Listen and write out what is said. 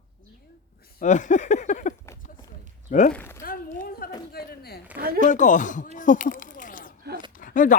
예? 난 뭔 사람인가 이러네. 그러니까.